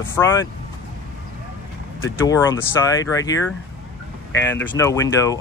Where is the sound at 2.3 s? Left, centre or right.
Centre.